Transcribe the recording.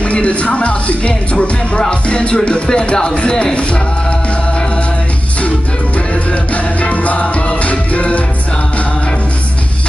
We need a timeout again to remember our center and defend our zen. Fly to the rhythm and the rhyme of the good times.